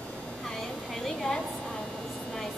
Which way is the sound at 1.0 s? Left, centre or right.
Centre.